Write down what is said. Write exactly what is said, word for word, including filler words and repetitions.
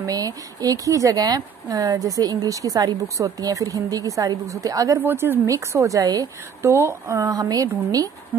हमें एक ही जगह, जैसे इंग्लिश की सारी बुक्स होती हैं, फिर हिंदी की सारी बुक्स होती हैं, अगर वो चीज़ मिक्स हो जाए तो हमें ढूंढनी।